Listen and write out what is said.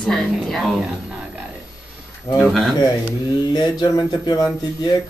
Hand, yeah. Oh. Yeah, now I got it. Your hand? Ok, leggermente più avanti Diego.